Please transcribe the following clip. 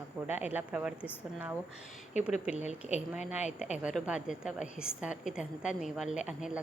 కూడా ఎలా ప్రవర్తిస్తున్నావు? ఇప్పుడు పిల్లలకి ఏమైనా అయితే ఎవరు బాధ్యత వహిస్తారు? ఇదంతా నీ వల్లే అని.